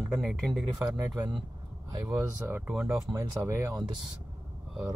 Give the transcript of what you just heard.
118 degree Fahrenheit when I was 2.5 miles away on this.